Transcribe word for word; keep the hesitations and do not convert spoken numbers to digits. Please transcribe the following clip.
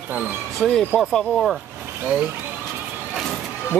Sí, por favor. Hey.